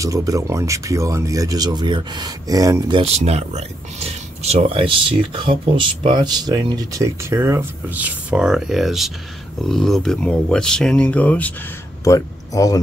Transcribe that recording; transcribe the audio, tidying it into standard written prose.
A little bit of orange peel on the edges over here, and that's not right. So I see a couple spots that I need to take care of as far as a little bit more wet sanding goes, but all in